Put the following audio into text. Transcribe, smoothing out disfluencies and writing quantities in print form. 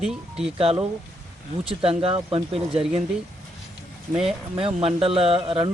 టీకాలు ఉచితంగా పంపిణీ జరిగింది. మేము మండల రెండు.